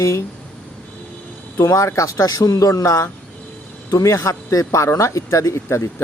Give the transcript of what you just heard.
তোমার কাজটা সুন্দর না, তুমি হাঁটতে পারো না, ইত্যাদি ইত্যাদি ইত্যাদি।